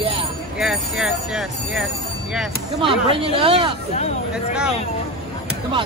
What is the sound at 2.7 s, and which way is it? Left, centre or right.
Speech, centre.